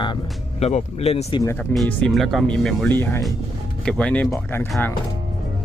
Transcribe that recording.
ระบบเล่นซิมนะครับ มีซิมแล้วก็มี memory ให้เก็บไว้ในเบาะด้านข้าง